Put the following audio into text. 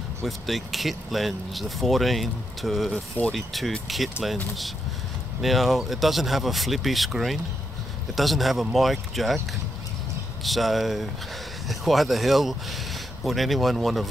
With the kit lens, the 14 to 42 kit lens. Now, it doesn't have a flippy screen, it doesn't have a mic jack, so why the hell would anyone want to